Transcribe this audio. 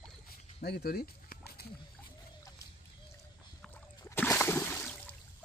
নাকি তোরই?